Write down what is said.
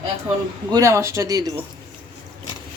এখন গুঁড়া মাছটা দিয়ে দেবো।